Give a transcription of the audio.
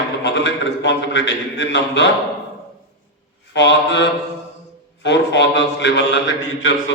ನಮ್ದು ಮೊದಲಿನ ರೆಸ್ಪಾನ್ಸಿಬಿಲಿಟಿ. ಹಿಂದಿನ ನಮ್ದು fathers, four fathers level ನಲ್ಲಿ ಟೀಚರ್ಸ್.